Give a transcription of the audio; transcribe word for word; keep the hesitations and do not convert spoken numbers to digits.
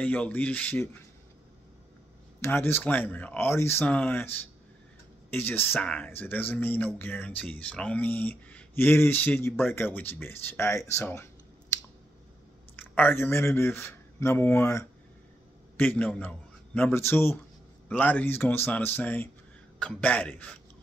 Your leadership. Now, disclaimer, all these signs is just signs. It doesn't mean no guarantees. It don't mean you hear this shit, you break up with your bitch. All right, so argumentative, number one, big no-no. Number two, a lot of these gonna sound the same. Combative.